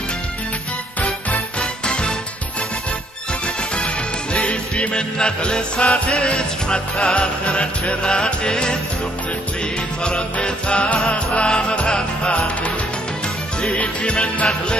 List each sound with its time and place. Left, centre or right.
1.9 s music: left
3.7 s music: left
10.0 s music: left
13.7 s music: left